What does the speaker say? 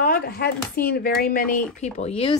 I hadn't seen very many people use.